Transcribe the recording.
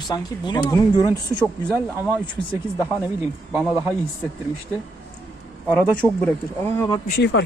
Sanki. Bunun görüntüsü çok güzel ama 3008 daha ne bileyim bana daha iyi hissettirmişti. Arada çok bırakır. Aa bak bir şey fark